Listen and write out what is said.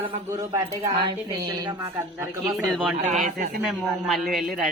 మా గురువు బర్త్డే కాబట్టి స్పెషల్ గా మాకు అందరికి. ఇప్పుడు ఇది వంట చేసేసి మేము మళ్ళీ వెళ్ళి.